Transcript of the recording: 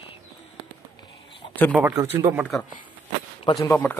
చిన్న పాప పట్టుకోరు, చిన్న పాప పట్టుకోరు, చిన్న పాప పట్టుకో.